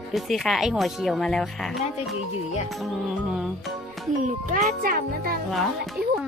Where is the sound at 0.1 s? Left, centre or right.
Centre.